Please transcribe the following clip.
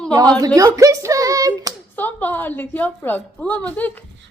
Yazlık yok, kışlık. Sonbaharlık yaprak bulamadık.